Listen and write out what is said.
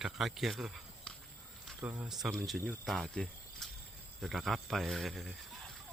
Rov qab kiag, tuaj xauj me ntsis nyuj tas ces yuav rov qab pais.